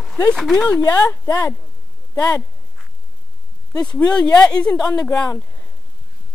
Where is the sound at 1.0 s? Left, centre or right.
Left.